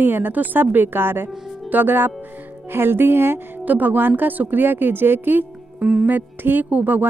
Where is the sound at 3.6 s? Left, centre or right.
Right.